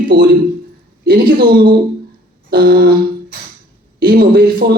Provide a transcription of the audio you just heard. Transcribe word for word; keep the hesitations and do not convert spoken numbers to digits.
പോലും എനിക്ക് തോന്നുന്നു, ഈ മൊബൈൽ ഫോൺ.